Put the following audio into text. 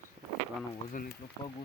છોકરાનું વજન એટલું પગ.